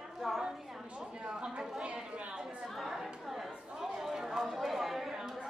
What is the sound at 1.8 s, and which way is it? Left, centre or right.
Chatter, right.